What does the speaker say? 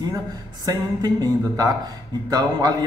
Sem muita emenda, tá? Então, ali.